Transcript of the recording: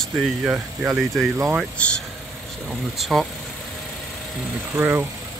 The LED lights so on the top and the grille.